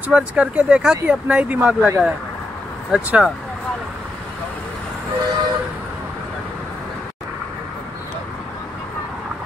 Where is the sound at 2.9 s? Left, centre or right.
Centre.